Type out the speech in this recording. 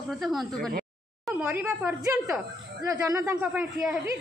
ଉପକୃତ ହୁଅନ୍ତୁ ବୋଲି। ମରିବା ପର୍ଯ୍ୟନ୍ତ ଜନତାଙ୍କ ପାଇଁ ଠିଆ ହେବି।